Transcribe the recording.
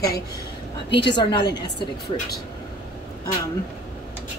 Okay, peaches are not an acidic fruit.